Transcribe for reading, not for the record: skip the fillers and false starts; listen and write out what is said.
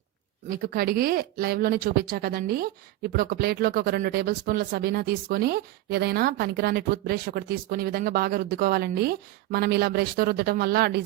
మీకు కడిగి లైవ్లోనే చూపించా కదండి. ఇప్పుడు ఒక ప్లేట్లోకి ఒక 2 టేబుల్ స్పూన్ల సబీనా తీసుకొని ఏదైనా పనికిరాని టూత్ బ్రష్ ఒకటి తీసుకొని ఈ విధంగా బాగా రుద్దుకోవాలండి. మనం ఇలా బ్రష్తో రుద్దటం వల్ల.